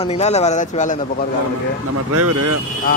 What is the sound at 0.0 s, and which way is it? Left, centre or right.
Speech, centre.